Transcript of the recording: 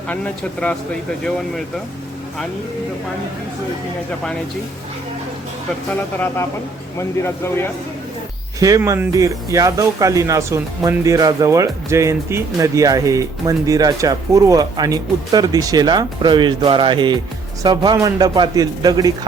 अन्नछत्र असतं, इथं जेवण मिळतं आणि इथं पाण्याची सोय, पिण्याच्या पाण्याची. तर चला तर आता आपण मंदिरात जाऊया. हे मंदिर यादवकालीन असून मंदिराजवळ जयंती नदी आहे. मंदिराच्या पूर्व आणि उत्तर दिशेला प्रवेशद्वार आहे. सभा मंडपातील दगडी.